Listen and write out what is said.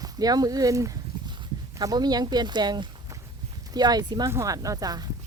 เดี๋ยวมื้ออื่น ถ้าบ่มีหยังเปลี่ยนแปลง พี่อ้อยสิมาฮอดเนาะจ้ะ